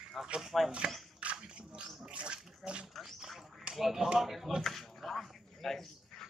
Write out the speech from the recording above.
អរគុណថ្មី។